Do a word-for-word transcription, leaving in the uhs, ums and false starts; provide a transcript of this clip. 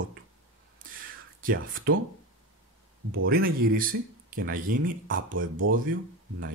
Του. Και αυτό μπορεί να γυρίσει και να γίνει από εμπόδιο να